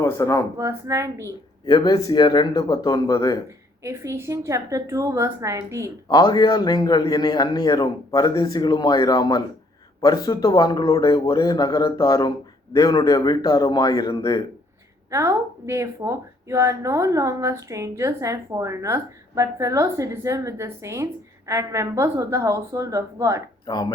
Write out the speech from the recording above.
வசனம். Verse 19. எபேசியர் 2:19. Ephesians chapter 2 verse 19. ஆகையால் நீங்கள் இனி அந்நியரும் பரதேசிகளுமாயிராமல் பரிசுத்தவான்களோட ஒரே நகரத்தாரும் தேவனுடைய வீட்டாருமாயிருந்து. Now, therefore, you are no longer strangers and foreigners, but fellow citizens with the saints and members of the household of God. Amen.